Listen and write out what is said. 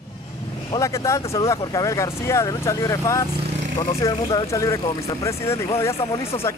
Hola, ¿qué tal? Te saluda Jorge Abel García de Lucha Libre Fans, conocido en el mundo de la lucha libre como Mr. President. Y bueno, ya estamos listos aquí.